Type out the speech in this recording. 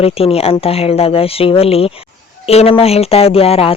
ಕರಿತೀನಿ ಅಂತ ಹೇಳಿದಾಗ ಶ್ರೀವಲ್ಲಿ, ಏನಮ್ಮ ಹೇಳ್ತಾ ಇದೆಯಾ?